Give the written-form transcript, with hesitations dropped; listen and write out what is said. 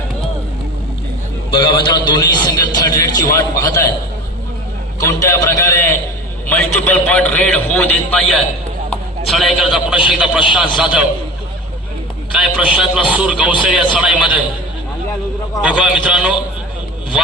बघा मित्रांनो, दोन्ही संघ थर्ड रेडची वाट पाहत आहेत. कोणत्या प्रकारे multiple point red होऊ देत नाही आहेत. चढाई करता पुन्हा एकदा प्रशांत जाधव. काय प्रशांतला सूर गवसेल या चढाईमध्ये? बघा मित्रांनो.